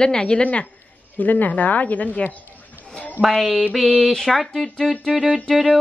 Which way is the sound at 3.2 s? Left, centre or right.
Left.